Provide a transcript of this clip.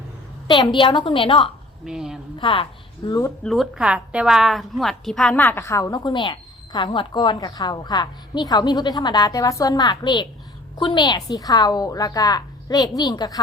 แต้มเดียวเนาะคุณแม่เนาะ แม่น ค่ะ หลุดหลุดค่ะ แต่ว่าหวดที่ผ่านมากับเขาเนาะคุณแม่ ค่ะหวดก้อนกับเขาค่ะ มีเขามีหลุดเป็นธรรมดา แต่ว่าส่วนมากเลขคุณแม่สีเขาแล้วก็เลขวิ่งกับเขา